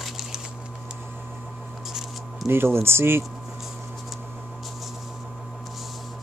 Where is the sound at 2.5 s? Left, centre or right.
Right.